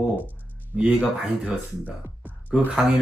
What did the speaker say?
이해가 많이 되었습니다. 그 강의를.